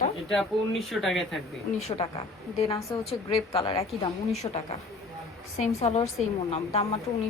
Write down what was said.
এটা আপু 1900 টাকায় থাকবে। 1900 টাকা। দেন আছে হচ্ছে গ্রেপ কালার, একই দাম 1900 টাকা। সেম সালোয়ার সেম ওড়না, দাম মাত্র।